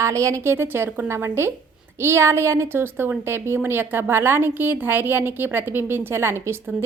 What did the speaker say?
ఆలయానికి అయితే చేరుకున్నామండి. ఈ ఆలయాన్ని చూస్తూ ఉంటే భీముని యొక్క బలానికి, ధైర్యానికి ప్రతిబింబించేలా అనిపిస్తుంది.